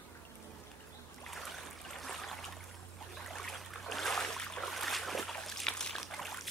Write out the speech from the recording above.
(no speech)